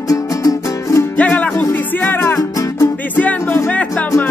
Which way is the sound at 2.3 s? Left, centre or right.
Left.